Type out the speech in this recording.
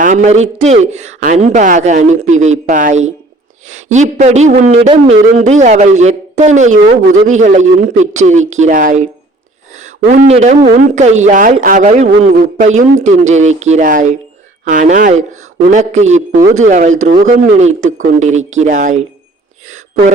பராமரித்து அன்பாக அனுப்பி வைப்பாய். இப்படி உன்னிடம் இருந்து அவள் எத்தனையோ உதவிகளையும் பெற்றிருக்கிறாள். உன்னிடம் உன் கையால் அவள் உன் உப்பையும் தின்றிருக்கிறாள். ஆனால் உனக்கு இப்போது அவள் துரோகம் நினைத்துக் கொண்டிருக்கிறாள்.